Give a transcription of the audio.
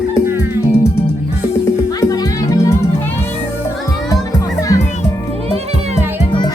มันบ่ได้มันลืมเพลงมันขอสั่งใจมันบ่